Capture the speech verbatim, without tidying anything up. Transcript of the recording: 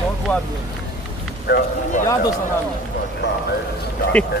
Dokładnie. Jadą za nami.